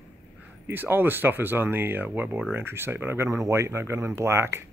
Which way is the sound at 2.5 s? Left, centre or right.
Right.